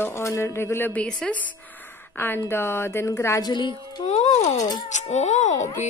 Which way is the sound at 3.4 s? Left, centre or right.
Left.